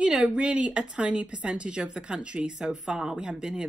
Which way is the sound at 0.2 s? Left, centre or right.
Right.